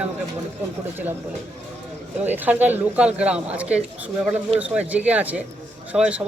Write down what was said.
আমাকে ফোন করেছিলাম বলে। এবং এখানকার লোকাল গ্রাম আজকে ব্যাপারটা বলে সবাই জেগে আছে, সবাই।